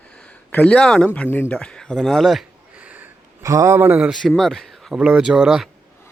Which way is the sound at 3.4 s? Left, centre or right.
Right.